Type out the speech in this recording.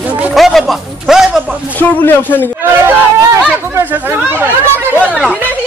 অ বাবা, ঐ বাবা, চোৰ বুলি ভাবিছে নেকি?